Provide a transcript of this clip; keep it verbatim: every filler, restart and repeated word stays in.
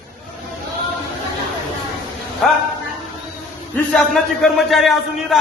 हा, ही शासनाची कर्मचारी असून.